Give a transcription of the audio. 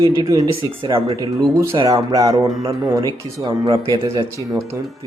2026-এর আপডেটের লোগো ছাড়া আমরা আরও অন্যান্য অনেক কিছু আমরা পেতে যাচ্ছি নতুন।